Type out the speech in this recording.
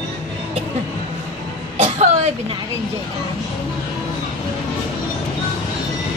អើយពីណាគេនិយាយ។